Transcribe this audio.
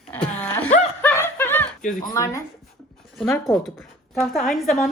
Gözüksün. Onlar ne? Bunlar koltuk. Tahta aynı zamanda.